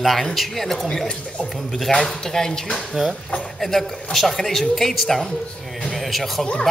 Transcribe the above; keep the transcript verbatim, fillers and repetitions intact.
Laantje en dan kom je op een bedrijventerreintje. Ja. En dan zag ik ineens een keet staan, eh, zo'n grote.